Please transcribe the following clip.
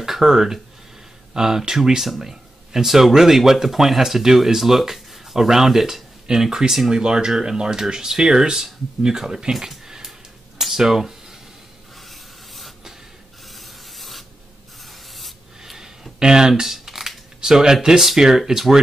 Occurred too recently. And so really what the point has to do is look around it in increasingly larger and larger spheres, new color pink. So at this sphere, it's worried